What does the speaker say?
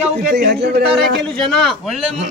ತಿಂದ್ಬಿಡ್ತಾರೆ ಕೆಲವು ಜನ. ಒಳ್ಳೆ.